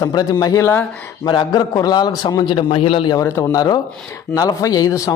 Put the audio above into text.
ప్రతి మహిళ మరి అగ్ర కులాలకు సంబంధించిన మహిళలు ఎవరైతే ఉన్నారో 45.